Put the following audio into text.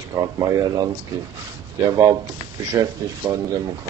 Gerade Meyer Lansky, der war beschäftigt bei den Demokraten.